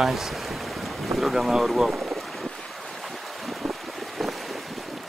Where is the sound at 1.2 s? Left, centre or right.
Centre.